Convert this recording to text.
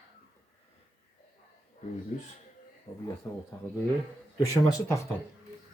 Gördünüz. Bu yataq otağıdır. Döşəməsi taxtadır.